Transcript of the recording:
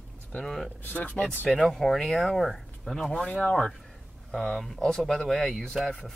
It's been 6 months. It's been a horny hour. It's been a horny hour. Also, by the way, I used that for the